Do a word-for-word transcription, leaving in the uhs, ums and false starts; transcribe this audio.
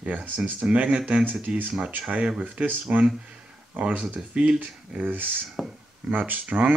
Yeah, since the magnet density is much higher with this one, also the field is much stronger.